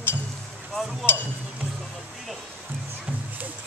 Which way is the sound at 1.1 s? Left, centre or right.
Left.